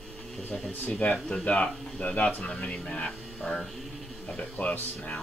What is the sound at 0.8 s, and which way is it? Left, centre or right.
Speech, left.